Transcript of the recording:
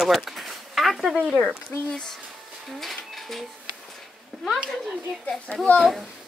Work. Activator, please. Please. Mom can get this. Hello.